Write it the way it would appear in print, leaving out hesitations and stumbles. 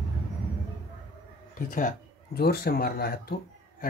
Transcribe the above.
ठीक है, जोर से मारना है तो।